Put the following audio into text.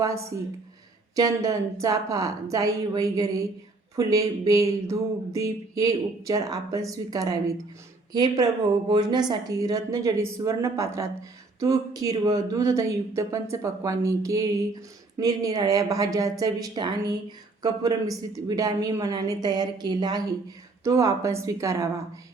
सुवासिक चंदन, चाफा, जाई वगैरे फुले, बेल, धूप, दीप हे उपचार आपण स्वीकारावेत. हे प्रभो, भोजनासाठी रत्नजडित सुवर्णपात्रात तूप, खीर व दूध दहीयुक्त पंचपक्वान्ने, केळी, निरनिराळ्या भाज्या, चविष्ट आणि कर्पूरमिश्रित विडा मी मनाने तयार केला आहे, तो आपण स्वीकारावा.